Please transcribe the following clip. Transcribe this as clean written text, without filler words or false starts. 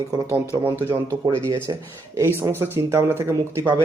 কোনো তন্ত্রমন্ত্র যন্ত্র করে দিয়েছে, এই সমস্ত চিন্তাভাবনা থেকে মুক্তি পাবেন।